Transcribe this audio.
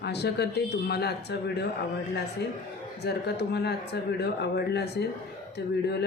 आशा करते तुम्हाला आजचा व्हिडिओ आवडला असेल. जर का तुम्हाला आजचा व्हिडिओ आवडला असेल तर व्हिडिओला